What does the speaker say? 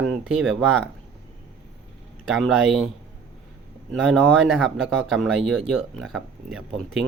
ที่แบบว่า กำไร น้อยๆนะครับ แล้วก็กำไรเยอะๆนะครับ เดี๋ยวผมทิ้ง